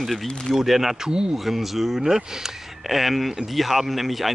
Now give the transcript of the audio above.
Video der Naturensöhne. Die haben nämlich ein